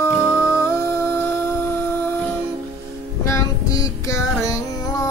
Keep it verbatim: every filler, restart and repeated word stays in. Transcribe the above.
Nganti garing.